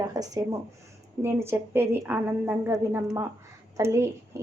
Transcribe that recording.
రహస్యము. నేను చెప్పేది ఆనందంగా వినమ్మా తల్లి.